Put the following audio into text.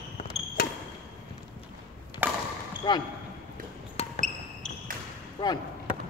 Run. Run.